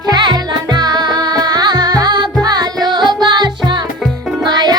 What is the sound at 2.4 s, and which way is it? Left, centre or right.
Music, right.